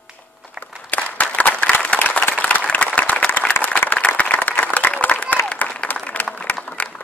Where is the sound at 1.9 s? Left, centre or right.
Left.